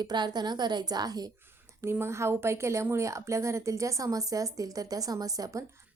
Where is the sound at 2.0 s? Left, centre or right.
Right.